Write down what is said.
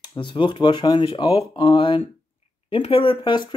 Das wird wahrscheinlich auch ein Imperial Pastry.